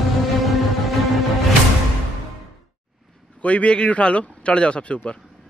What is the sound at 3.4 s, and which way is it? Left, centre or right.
Speech, left.